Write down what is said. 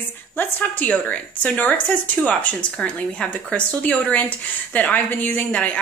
Let's talk deodorant. So Norwex has two options currently. We have the crystal deodorant that I've been using that I